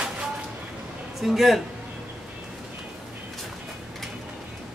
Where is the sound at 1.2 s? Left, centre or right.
Centre.